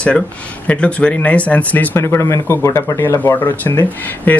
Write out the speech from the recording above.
It looks very nice. And sleeves పైన కూడా మనకు గోటాపట్టి అలా బార్డర్ వచ్చింది.